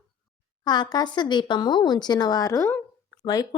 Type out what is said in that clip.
ఆకాశ దీపము ఉంచిన వారు.